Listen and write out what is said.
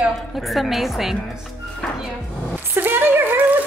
Looks amazing. Nice, very nice. Thank you. Savannah, your hair looks